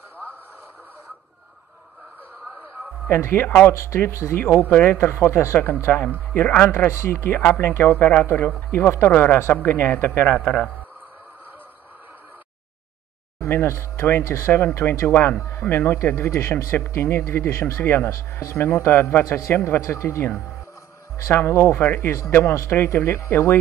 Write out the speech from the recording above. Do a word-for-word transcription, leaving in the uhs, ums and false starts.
And he outstrips the operator for the second time. Ir antrą sykį aplenkia operatorių и во второй раз обгоняет оператора. Minute twenty-seven twenty-one, минуте двадцать семь двадцать один, минута двадцать семь двадцать один. Sam Loafer is demonstratively away.